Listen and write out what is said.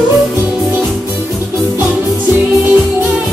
Und